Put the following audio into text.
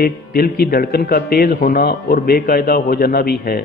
एक दिल की धड़कन का तेज़ होना और बेकायदा हो जाना भी है।